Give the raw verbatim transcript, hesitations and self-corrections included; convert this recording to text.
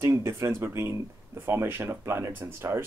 Difference between the formation of planets and stars.